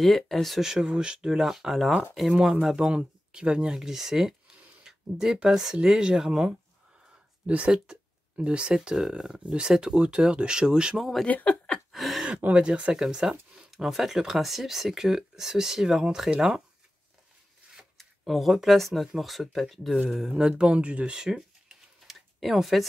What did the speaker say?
Et elle se chevauche de là à là, et moi, ma bande qui va venir glisser dépasse légèrement de cette hauteur de chevauchement, on va dire. On va dire ça comme ça. En fait, le principe, c'est que ceci va rentrer là. On replace notre morceau de papier, de notre bande du dessus. Et en fait,